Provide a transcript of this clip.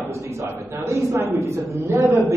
Was deciphered. Now, these languages have never